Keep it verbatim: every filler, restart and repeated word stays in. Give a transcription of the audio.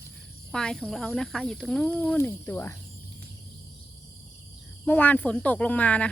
ควายของเรานะคะ อยู่ตรงนู้นหนึ่งตัว เมื่อวานฝนตกลงมานะคะ